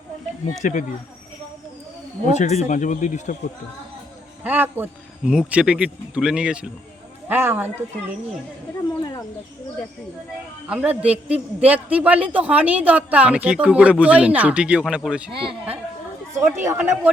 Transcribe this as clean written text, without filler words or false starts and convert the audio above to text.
মুখ চেপে দিয়ে ওই ছেলেটা কি মাঝে মধ্যেই ডিস্টার্ব করতো? হ্যাঁ, করতো। মুখ চেপে কি তুলে নিয়ে গেছিল? হ্যাঁ, হয়তো তুলে নিয়ে। আমরা দেখতে দেখতে পারলি তো হনই ধরতাম। সে তো মানে কি কি করে বুঝলেন মরতোই না। চটি কি ওখানে পড়েছে? হ্যাঁ, চটি ওখানে।